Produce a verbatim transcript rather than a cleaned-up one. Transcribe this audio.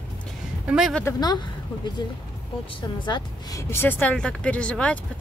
Мы его давно увидели, полчаса назад. И все стали так переживать.